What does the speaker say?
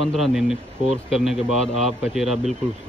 15 दिन कोर्स करने के बाद आपका चेहरा बिल्कुल।